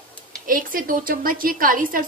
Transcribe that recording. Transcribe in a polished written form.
1 से 2 चम्मच ये काली सरसों।